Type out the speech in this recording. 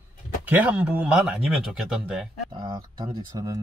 개한부만 아니면 좋겠던데. 딱 당직 서는.